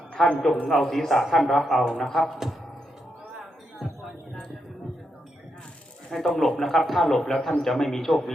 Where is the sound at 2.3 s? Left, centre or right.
Centre.